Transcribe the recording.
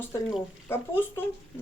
Остальну капусту.